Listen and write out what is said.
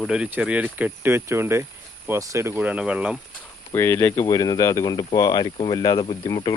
ഇവിടെ ഒരു ചെറിയൊരു കെട്ട് വെച്ചുകൊണ്ട് പുറ സൈഡ് കൂടെയാണ് വെള്ളം പുഴയിലേക്ക് പോരുന്നത്. അതുകൊണ്ട് ഇപ്പോൾ ആർക്കും വല്ലാതെ ബുദ്ധിമുട്ടുകൾ.